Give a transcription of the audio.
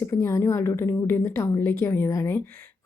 അപ്പോൾ ഞാനും ആൾഡൂട്ടനും കൂടി ഒന്ന് ടൗണിലേക്ക് ഇറങ്ങിയതാണ്.